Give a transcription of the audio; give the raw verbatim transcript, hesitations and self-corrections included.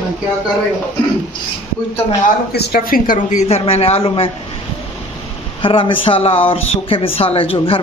मैं क्या कर रही हूँ, कुछ तो मैं आलू की स्टफिंग करूँगी। इधर मैंने आलू में हरा मसाला और सूखे मसाले जो घर।